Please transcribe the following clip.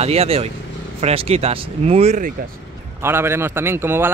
A día de hoy, fresquitas, muy ricas. Ahora veremos también cómo va.